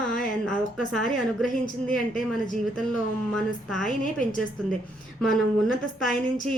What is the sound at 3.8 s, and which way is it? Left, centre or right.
Speech, left.